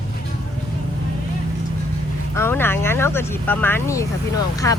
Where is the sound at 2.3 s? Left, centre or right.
Centre.